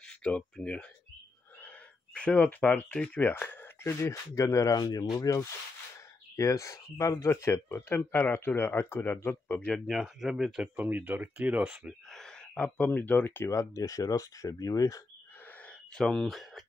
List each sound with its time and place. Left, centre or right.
0.2 s speech: centre
2.1 s speech: left
3.2 s speech: left
3.8 s speech: left
4.6 s speech: left
6.3 s speech: left
8.0 s speech: left
9.8 s speech: centre
10.8 s speech: right
12.1 s speech: centre; by 13.5 s left
13.5 s speech: left
15.9 s speech: centre